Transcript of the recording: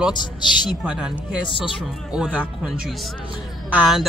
Lot cheaper than hair sourced from other countries. And